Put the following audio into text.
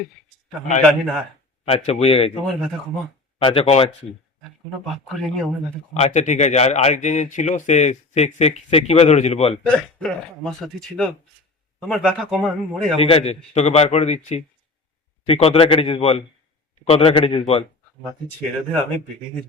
আমি জানি না। আচ্ছা, বুঝে গেছি। আমার ব্যথা কমা। আচ্ছা, কমাচ্ছি। আমি কোনো পাপ করিনি, আমার ব্যথা কমা। আচ্ছা ঠিক আছে। আর আরেকজন যে ছিল, সে সে সে সে কিভাবে ধরেছিল বল? আমার সাথে ছিল। আমার ব্যথা কমা, আমি মরে যাবো। ঠিক আছে, তোকে বার করে দিচ্ছি। তুই কতটা কেটেছিস বল, কতটা কেটেছিস বল। আমাকে ছেড়ে দে, আমি বেরিয়ে।